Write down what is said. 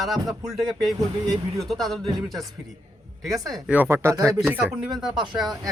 যারা আপনার ফুল টাকা পে করবে এই ভিডিও, তো তাদের delivery charge free, ঠিক আছে? এই অফারটা আর যারা বেশি থাকতেছে। কাপড় নেবেন তারা 500।